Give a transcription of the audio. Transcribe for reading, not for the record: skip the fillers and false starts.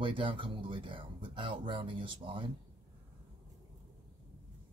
Way down, come all the way down without rounding your spine.